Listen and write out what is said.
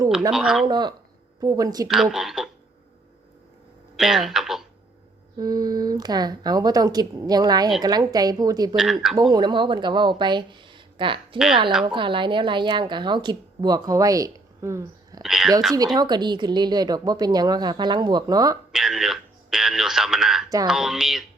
รู้นำเฮาเนาะผู้เพิ่นคิดลบ ครับผม แม่นครับผม อืมค่ะ เอาบ่ต้องคิดหยังหลายให้กำลังใจผู้ที่เพิ่นบ่ฮู้นำเฮาเพิ่นก็เว้าไปก็ถือว่าแล้วค่ะหลายแนวหลายอย่างก็เฮาคิดบวกเขาไว้ เดี๋ยวชีวิตเฮาก็ดีขึ้นเรื่อยๆดอกบ่เป็นหยังหรอกค่ะ พลังบวกเนาะ แม่นอยู่แม่นอยู่สามนา จ้า เฮามี